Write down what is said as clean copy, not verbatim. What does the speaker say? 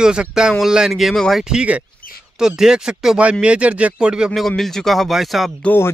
हो सकता है, ऑनलाइन गेम है भाई, ठीक है। तो देख सकते हो भाई मेजर जैकपॉट भी अपने को मिल चुका है भाई साहब, 2000।